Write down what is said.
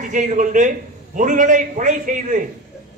செய்து கொண்டு முருகனை கொலை செய்து.